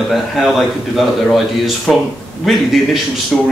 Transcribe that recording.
About how they could develop their ideas from really the initial story.